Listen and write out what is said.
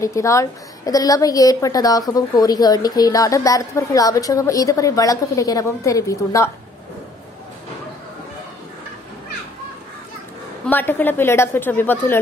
இந்த நிலைமை ஏற்பட்டதாகவும் கோரிய எண்ணிக்கையிலான மருத்துவர்கள் அமைச்சகம் இதுவரை வழங்கவில்லை எனவும் தெரிவித்துள்ளார். மட்டக்களப்பில் இடம்பெற்ற விபத்தில்.